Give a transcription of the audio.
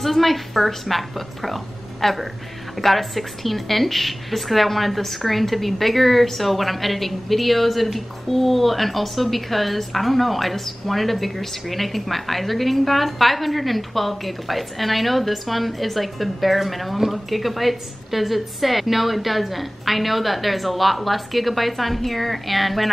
This is my first MacBook Pro ever. I got a 16-inch just because I wanted the screen to be bigger, so when I'm editing videos it'd be cool, and also because, I don't know, I just wanted a bigger screen. I think my eyes are getting bad. 512 gigabytes, and I know this one is like the bare minimum of gigabytes. Does it say? No, it doesn't. I know that there's a lot less gigabytes on here, and when